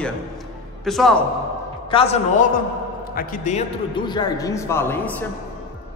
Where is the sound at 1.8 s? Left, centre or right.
Centre.